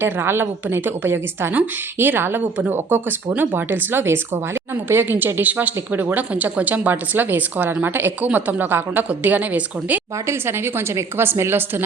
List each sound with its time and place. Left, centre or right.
0.0 s speech: right